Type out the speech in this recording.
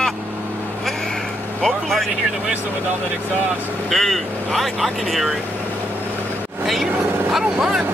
Hopefully. Hard to hear the whistle with all that exhaust. Dude, I can hear it. And you know, I don't mind.